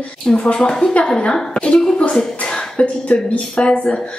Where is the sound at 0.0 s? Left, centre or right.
Left.